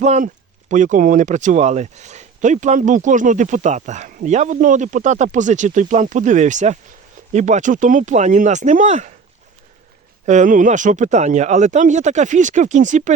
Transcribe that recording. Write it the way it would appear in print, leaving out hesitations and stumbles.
План, по якому вони працювали. Той план був у кожного депутата. Я в одного депутата позичив той план, подивився і бачу, в тому плані нас нема. Ну, нашого питання. Але там є така фішка в кінці.